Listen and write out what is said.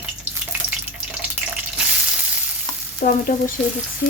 Tomato বসিয়ে দিচ্ছি।